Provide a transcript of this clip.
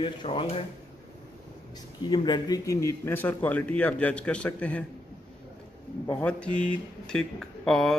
ये शॉल है, इसकी एम्ब्रॉयडरी की नीटनेस और क्वालिटी आप जज कर सकते हैं। बहुत ही थिक और।